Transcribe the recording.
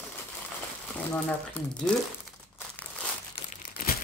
On en a pris deux.